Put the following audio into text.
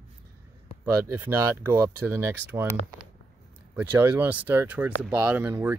But if not, go up to the next one. But you always want to start towards the bottom and work